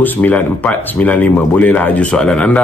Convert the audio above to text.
9495. Bolehlah aju soalan anda.